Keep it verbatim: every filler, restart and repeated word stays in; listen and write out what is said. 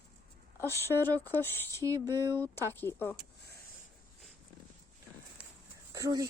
A szerokości był taki, o. Królik.